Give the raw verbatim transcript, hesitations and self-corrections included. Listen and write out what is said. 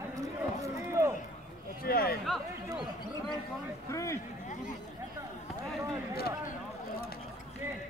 Čija je? Tri.